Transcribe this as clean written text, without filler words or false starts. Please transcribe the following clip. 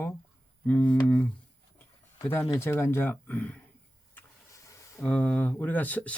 그 다음에 제가 이제 우리가